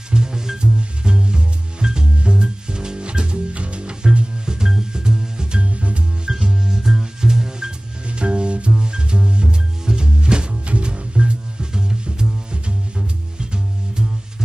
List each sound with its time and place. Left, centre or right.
0.1 s music: centre
6.3 s music: centre
8.1 s music: right